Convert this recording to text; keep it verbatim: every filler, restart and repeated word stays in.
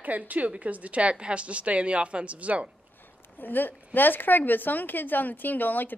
Can too, because the attack has to stay in the offensive zone. Th- that's correct, but some kids on the team don't like to